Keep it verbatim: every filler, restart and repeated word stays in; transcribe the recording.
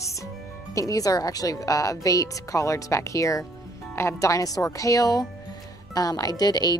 I think these are actually uh, Vate collards back here. I have dinosaur kale. Um, I did a